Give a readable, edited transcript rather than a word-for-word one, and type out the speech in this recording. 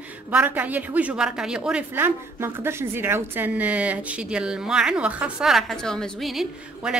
بارك عليا الحوايج وبارك عليا اوريفلام، ما نقدرش نزيد عاوتاني هادشي ديال الماعن، واخا صراحة هما زوينين.